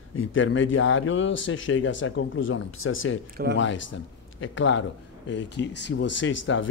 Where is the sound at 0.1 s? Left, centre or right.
Left.